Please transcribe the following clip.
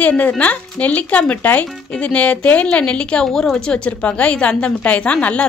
என்னதுன்னா நெல்லிக்காய் மிட்டாய். இது தேனில் நெல்லிக்காய் ஊற வச்சு வச்சுருப்பாங்க. இது அந்த மிட்டாய் தான், நல்லா.